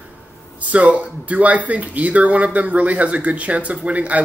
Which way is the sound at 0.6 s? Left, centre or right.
Right.